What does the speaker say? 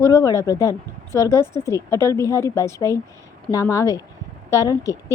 પૂર્વ વડાપ્રધાન સ્વર્ગસ્થ શ્રી અટલ બિહારી વાજપેયી નામ આવે, કારણ કે.